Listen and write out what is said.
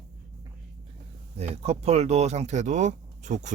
네, 컵홀더 상태도 좋고요.